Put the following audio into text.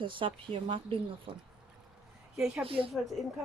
Sap hier, mag Dünger von. Ja, ich habe jedenfalls eben.